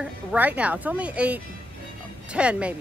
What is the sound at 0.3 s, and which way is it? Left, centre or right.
Speech, centre.